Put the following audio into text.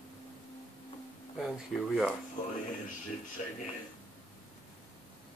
And here we are. Twoje życzenie.